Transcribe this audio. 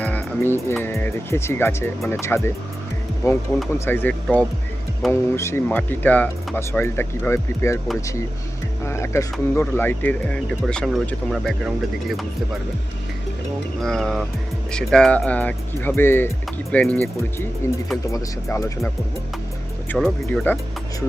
আমি রেখেছি গাছে, মানে ছাদে, এবং কোন কোন সাইজের টব এবং সেই মাটিটা বা সয়েলটা কীভাবে প্রিপেয়ার করেছি। একটা সুন্দর লাইটের ডেকোরেশন রয়েছে, তোমরা ব্যাকগ্রাউন্ডে দেখলে বুঝতে পারবে, এবং সেটা কিভাবে কী প্ল্যানিংয়ে করেছি ইন ডিটেল তোমাদের সাথে আলোচনা করব। তো চলো ভিডিওটা শুরু।